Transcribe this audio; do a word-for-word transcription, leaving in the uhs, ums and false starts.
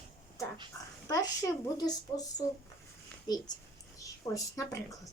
Так, перший буде спосіб. Дивіться. Ось, наприклад.